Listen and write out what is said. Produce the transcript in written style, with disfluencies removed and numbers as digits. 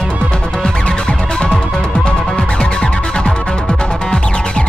(no speech)